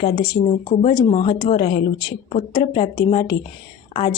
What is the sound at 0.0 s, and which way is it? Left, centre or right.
A woman's voice, left.